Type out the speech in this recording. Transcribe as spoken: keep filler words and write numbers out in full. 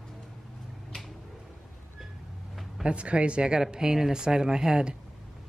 That's crazy. I got a pain in the side of my head.